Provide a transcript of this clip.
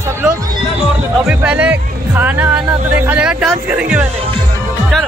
सब लोग। अभी पहले खाना आना तो देखा जाएगा, डांस करेंगे पहले। चलो।